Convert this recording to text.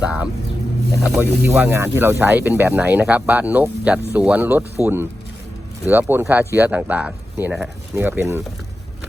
3นะครับก็อยู่ที่ว่างานที่เราใช้เป็นแบบไหนนะครับ บ้านนกจัดสวนลดฝุ่น เหลือพ่นฆ่าเชื้อต่างๆนี่นะฮะนี่ก็เป็น